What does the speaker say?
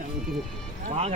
బాగా.